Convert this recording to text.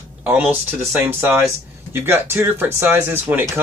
almost to the same size. You've got two different sizes when it comes.